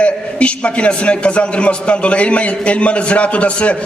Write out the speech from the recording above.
İş makinesini kazandırmasından dolayı Elmalı Ziraat Odası.